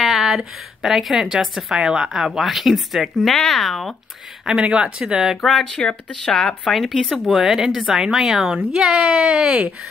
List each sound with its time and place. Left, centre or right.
0.0 s a sound: centre
1.1 s speech: centre
1.7 s speech: centre
3.3 s speech: centre
4.6 s speech: right
5.4 s speech: centre
5.8 s speech: left
6.2 s speech: centre
6.8 s speech: centre
7.3 s speech: centre
9.2 s speech: centre